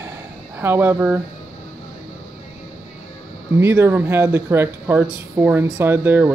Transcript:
However, neither of them had the correct parts for inside there.